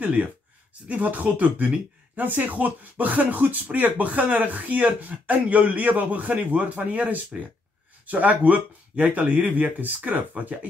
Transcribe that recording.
Te leef. Is dit nie wat God ook doen nie? En dan sê God, begin goed spreek, begin regeer in jou lewe, begin die woord van die Here spreek. So ek hoop jy het al hierdie week 'n skrif wat jy